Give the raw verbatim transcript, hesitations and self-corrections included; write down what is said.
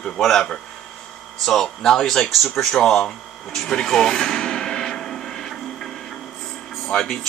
Whatever. So now he's like super strong, which is pretty cool. Oh, I beat.